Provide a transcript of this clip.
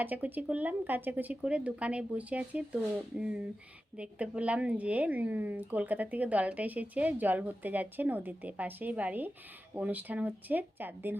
কাচাকুচি করলাম, কাচাকুচি করে দোকানে বসে আছি। তো দেখতে পেলাম যে কলকাতা থেকে দলটা এসেছে, জল ভরতে যাচ্ছে নদীতে, পাশেই বাড়ি, অনুষ্ঠান হচ্ছে, 4 দিন।